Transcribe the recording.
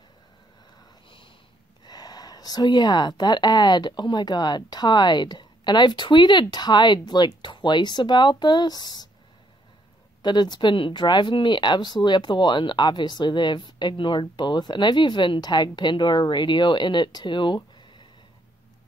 So yeah, that ad, oh my god, Tide. And I've tweeted Tide like twice about this, that it's been driving me absolutely up the wall, and obviously they've ignored both. And I've even tagged Pandora Radio in it too.